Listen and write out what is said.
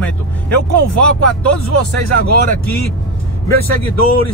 Eu convoco a todos vocês agora aqui, meus seguidores.